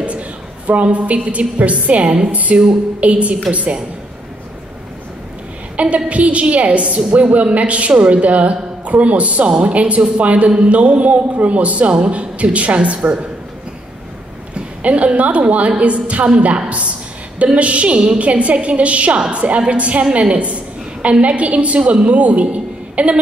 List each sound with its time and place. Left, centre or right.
0.7 s a woman's voice: right
5.8 s a woman's voice: right
14.5 s a woman's voice: right